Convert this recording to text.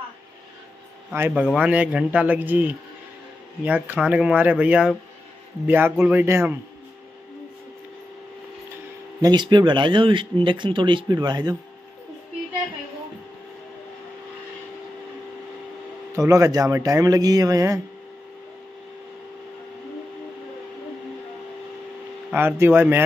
आए भगवान, 1 घंटा लग जी यहाँ खाने के मारे भैया व्याकुल बैठे हम। नहीं, स्पीड बढ़ा दो, इंडक्शन थोड़ी स्पीड बढ़ा दो। स्पीड है। तो लोग जा में टाइम लगी है भाई। आरती भाई मैं।